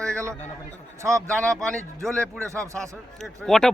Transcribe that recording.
হয়ে গেল, সব দানা পানি জ্বলে পুড়ে সব শ্বাস। কটা?